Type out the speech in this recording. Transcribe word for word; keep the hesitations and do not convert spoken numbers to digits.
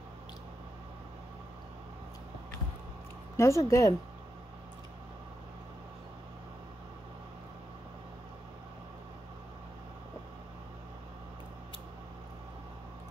Those are good.